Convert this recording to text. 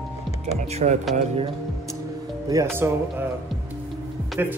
Got my tripod here. But yeah, so 15.